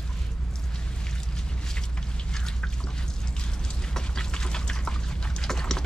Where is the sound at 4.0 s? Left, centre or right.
Centre.